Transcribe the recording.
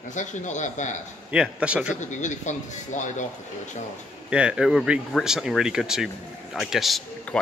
It's actually not that bad. Yeah, that's actually It would be really fun to slide off if you're a child. Yeah, it would be something really good to, I guess, quite.